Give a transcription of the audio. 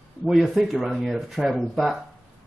Well, you think you're running out of travel, but